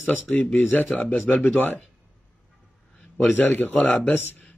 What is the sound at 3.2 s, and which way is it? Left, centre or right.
Speech, left.